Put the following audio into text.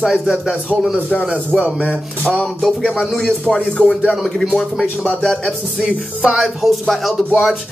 That's holding us down as well, man. Don't forget my New Year's party is going down. I'm gonna give you more information about that. Ecstasy 5, hosted by El DeBarge.